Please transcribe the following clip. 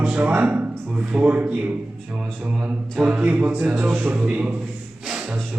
সমান 4 কিউব। সমান সমান 4 কিউব হচ্ছে 64। 400।